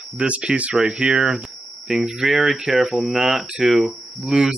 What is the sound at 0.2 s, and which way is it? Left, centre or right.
Speech, centre.